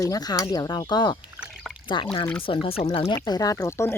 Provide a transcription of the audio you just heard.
นะคะ เดี๋ยวเราก็ จะนำส่วนผสมเหล่านี้ไปราดรดต้น